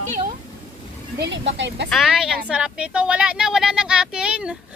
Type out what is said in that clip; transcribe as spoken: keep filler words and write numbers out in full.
Dili ba kay basta? Ay, ang sarap nito. Wala na, wala nang akin.